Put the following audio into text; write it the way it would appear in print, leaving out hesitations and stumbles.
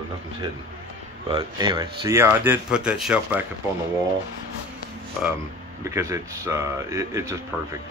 Nothing's hidden. But anyway, so yeah, I did put that shelf back up on the wall because it's just perfect.